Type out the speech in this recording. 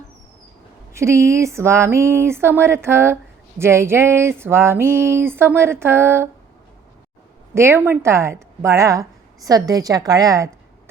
श्री स्वामी समर्थ. जय जय स्वामी समर्थ. देव म्हणतात, बाळा, सध्याच्या काळात.